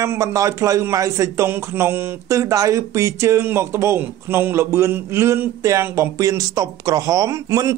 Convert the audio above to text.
មបណ្ដោយផ្លូវម៉ៅសេតុងក្នុងទិសដៅពីជើងមកត្បូងក្នុងល្បឿនលឿនទាំងបំពានស្តុបក្រហមមិន។